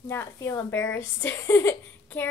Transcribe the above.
Not feel embarrassed.